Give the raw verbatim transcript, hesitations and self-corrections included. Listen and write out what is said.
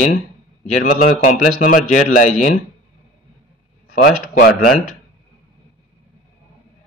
In Z मतलब है complex number, Z lies in first quadrant.